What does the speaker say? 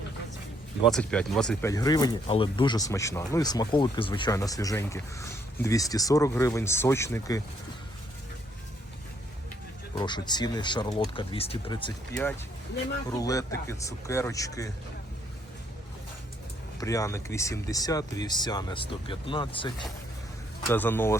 25, 25 гривень, але дуже смачна. Ну і смаколики, звичайно, свіженькі. 240 гривень, сочники. Прошу ціни, шарлотка 235, рулетики, цукерочки. Пряник 80, вівсяне 115, Казанова.